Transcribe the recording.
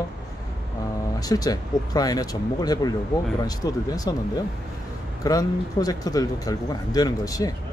실제 오프라인에 접목을 해보려고 그런 시도들도 했었는데요. 그런 프로젝트들도 결국은 안 되는 것이.